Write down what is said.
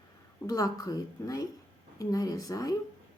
Блакитний і нарізаю.